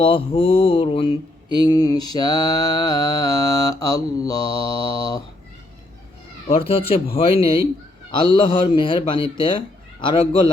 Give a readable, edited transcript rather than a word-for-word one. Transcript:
তহুরুন ইনশাআল্লাহ। অর্থ হচ্ছে ভয় নেই, আল্লাহর মেহেরবানিতে আরোগ্য।